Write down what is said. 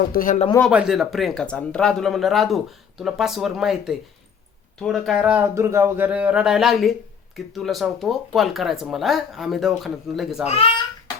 सांगतो, ह्यांना मोबाईल दिला प्रियंकाचा आणि राधूला म्हणलं, राधू, तुला पासवर्ड माहीत आहे, थोडं काय दुर्गा वगैरे रडायला लागली की तुला सांगतो कॉल करायचं मला, आम्ही दवाखान्यात लगेच आलो.